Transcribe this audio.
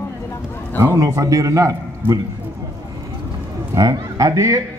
I don't know if I did or not, but I did.